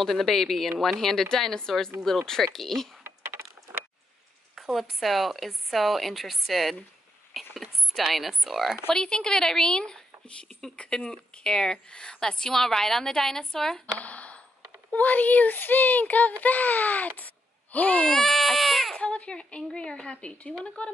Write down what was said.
Holding the baby and one-handed dinosaur is a little tricky. Calypso is so interested in this dinosaur. What do you think of it, Irene? You couldn't care less. You want to ride on the dinosaur? What do you think of that? Oh, I can't tell if you're angry or happy. Do you want to go to